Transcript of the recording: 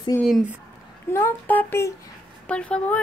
Scenes. No, papi, por favor.